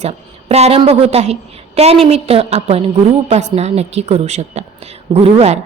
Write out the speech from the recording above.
प्रारंभ होत आहे. त्यानिमित्त आपण गुरु उपासना नक्की करू शकता. गुरुवार.